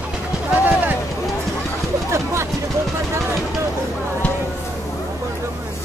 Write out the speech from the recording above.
Dai, dai, dai.